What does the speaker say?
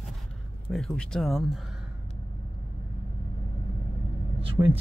Vehicle's done.